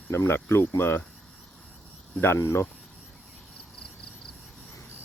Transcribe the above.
น้ำหนักลูกมา ดันเนาะ